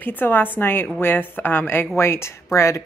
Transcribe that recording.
Pizza last night with egg white bread.